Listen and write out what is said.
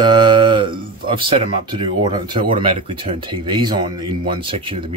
I've set them up to automatically turn TVs on in one section of the